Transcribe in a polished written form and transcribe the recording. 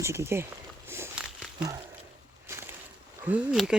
움직이게. 여기까지.